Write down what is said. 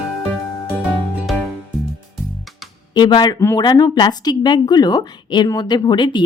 এবার মোড়ানো প্লাস্টিক ব্যাগগুলো এর মধ্যে ভরে দিয়ে।